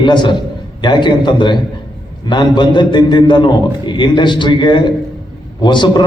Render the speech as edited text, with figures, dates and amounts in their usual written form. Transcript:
ಇಲ್ಲ ಸರ್. ಯಾಕೆ ಅಂತಂದ್ರೆ ನಾನು ಬಂದ ದಿನದಿಂದನೂ ಇಂಡಸ್ಟ್ರಿಗೆ ಹೊಸಬ್ರ.